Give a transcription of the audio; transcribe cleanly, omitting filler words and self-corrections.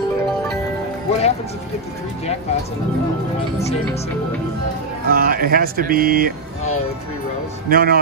What happens if you get the three jackpots in a row on the same symbol? It has to be... Oh, in three rows? No,